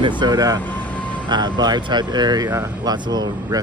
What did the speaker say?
Minnesota bar type area, lots of little